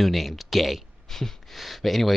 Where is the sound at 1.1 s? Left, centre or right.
Centre.